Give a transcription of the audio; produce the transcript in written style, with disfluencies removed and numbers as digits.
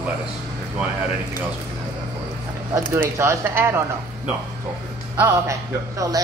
Lettuce. If you want to add anything else, we can add that for you. Do they charge to add or no? No, it's all free. Oh, okay. Yep. So.